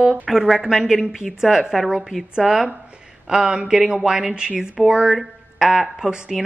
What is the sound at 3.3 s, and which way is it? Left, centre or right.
A woman's voice, right.